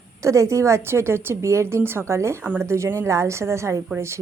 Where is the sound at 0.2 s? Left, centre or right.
Right.